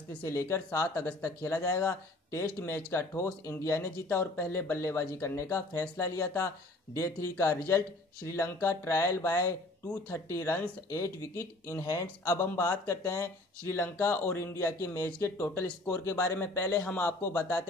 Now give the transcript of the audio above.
से लेकर 7 अगस्त तक खेला जाएगा। टेस्ट मैच का टॉस इंडिया ने जीता और पहले बल्लेबाजी करने का फैसला लिया था। डे 3 का result Sri Lanka trail by 230 runs 8 wicket in hands। अब हम बात करते हैं श्रीलंका और इंडिया के मैच के टोटल स्कोर के बारे में। पहले हम आपको बताते